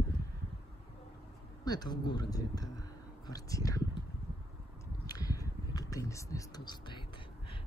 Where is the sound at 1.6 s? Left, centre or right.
Centre.